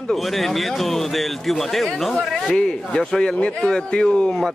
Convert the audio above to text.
Tú eres nieto del tío Mateo, ¿no? Sí, yo soy el nieto del tío Mateo.